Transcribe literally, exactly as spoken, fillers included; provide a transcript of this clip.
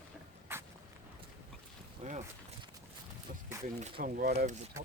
Wow. Must have been come right over the top.